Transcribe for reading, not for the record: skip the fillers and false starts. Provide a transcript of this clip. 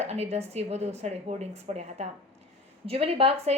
અને 10થી વધુ સ્થળે હોર્ડિંગ્સ પડ્યા હતા. જ્યુબિલી બાગ સહિત.